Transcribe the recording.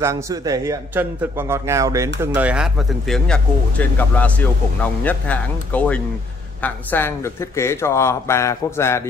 Rằng sự thể hiện chân thực và ngọt ngào đến từng lời hát và từng tiếng nhạc cụ trên cặp loa siêu khủng long nhất hãng, cấu hình hạng sang được thiết kế cho ba quốc gia.